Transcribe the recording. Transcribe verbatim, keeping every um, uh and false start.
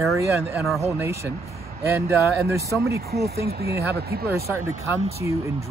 Area and, and our whole nation. And, uh, and there's so many cool things beginning to happen. People are starting to come to you in